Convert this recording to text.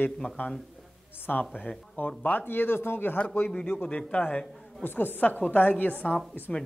मकान सांप है। और बात ये दोस्तों कि हर कोई वीडियो को देखता है उसको शक होता है कि ये सांप इसमें।